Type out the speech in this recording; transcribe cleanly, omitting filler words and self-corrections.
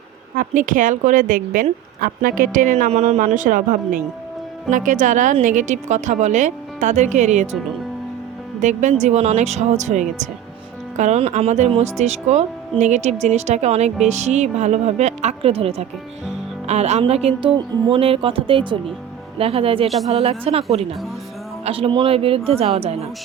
আপনি খেয়াল করে দেখবেন, আপনাকে টেনে নামানোর মানুষের অভাব নেই। আপনাকে যারা নেগেটিভ কথা বলে তাদেরকে এড়িয়ে চলুন, দেখবেন জীবন অনেক সহজ হয়ে গেছে। কারণ আমাদের মস্তিষ্ক নেগেটিভ জিনিসটাকে অনেক বেশি ভালোভাবে আঁকড়ে ধরে থাকে, আর আমরা কিন্তু মনের কথাতেই চলি। দেখা যায় যে এটা ভালো লাগছে না, করি না। আসলে মনের বিরুদ্ধে যাওয়া যায় না।